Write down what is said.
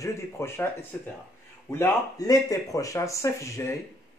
Jeudi prochain, etc. ولا l'été prochain, الصيف الجاي.